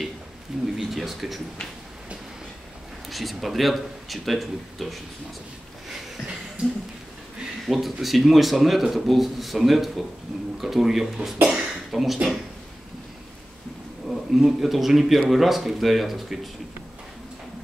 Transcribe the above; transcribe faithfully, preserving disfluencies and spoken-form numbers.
Ну, вы видите, я скачу. Если подряд читать, вы точно с ума сойдете. Вот седьмой сонет, это был сонет, вот, который я просто... Потому что, ну, это уже не первый раз, когда я, так сказать,